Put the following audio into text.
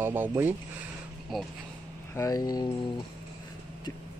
Bầu bí 1 2.